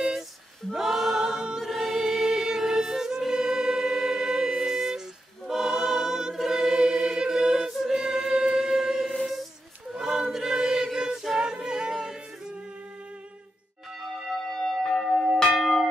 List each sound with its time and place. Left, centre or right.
0.7 s a capella: centre
1.6 s choir: centre
9.3 s a sound: centre
9.9 s choir: centre
11.2 s a capella: centre
14.5 s church bell: centre
15.5 s church bell: centre